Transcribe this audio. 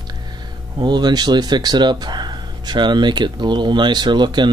We'll eventually fix it up, try to make it a little nicer looking.